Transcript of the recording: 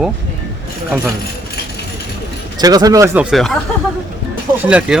감사합니다. 제가 설명할 수는 없어요. 실례할게요.